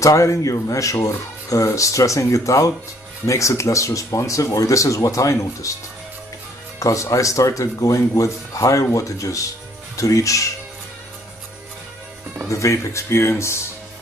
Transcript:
Tiring your mesh or stressing it out makes it less responsive, or this is what I noticed, because I started going with higher wattages to reach the vape experience